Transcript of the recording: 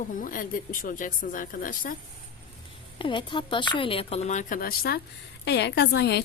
Tohumu elde etmiş olacaksınız arkadaşlar. Evet, hatta şöyle yapalım arkadaşlar. Eğer gazanyayı